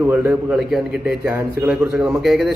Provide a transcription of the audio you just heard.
World cup കളിക്കാൻ കിട്ടിയ ചാൻസുകളെ കുറിച്ചൊക്കെ നമുക്ക് ഏകദേശം.